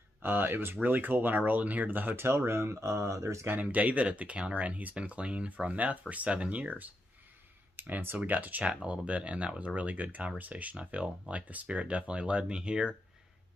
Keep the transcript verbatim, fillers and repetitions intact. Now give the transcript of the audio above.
Uh, it was really cool when I rolled in here to the hotel room. Uh, there's a guy named David at the counter, and he's been clean from meth for seven years. And so we got to chatting a little bit, and that was a really good conversation. I feel like the Spirit definitely led me here.